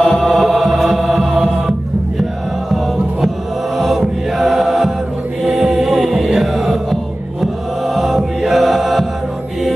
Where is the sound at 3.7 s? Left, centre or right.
Centre.